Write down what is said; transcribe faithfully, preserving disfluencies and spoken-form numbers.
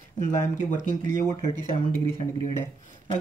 Enzyme की working के लिए वो thirty seven degree centigrade है।